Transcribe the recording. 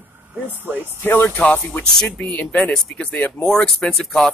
This place, Tailored Coffee, which should be in Venice because they have more expensive coffee.